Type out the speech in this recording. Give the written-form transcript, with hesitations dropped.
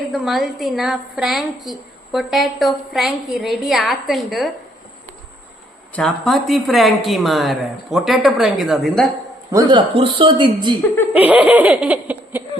ಇದು ಮಲ್ತಿನ Frankie, potato Frankie ready ಆತಂಡು. Chapati Franky ಮಾರ, ಪೊಟ್ಯಾಟೊ ಫ್ರ್ಯಾಂಕಿ ದಿಂದ ಮೊದಲ ಪುರ್ಸೋತಿಜ್ಜಿ.